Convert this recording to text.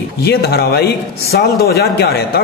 ये धारावाहिक साल 2011 तक।